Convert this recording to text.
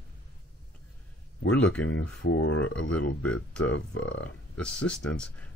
We're looking for a little bit of assistance.